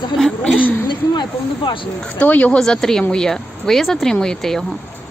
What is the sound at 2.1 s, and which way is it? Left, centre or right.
Speech, left.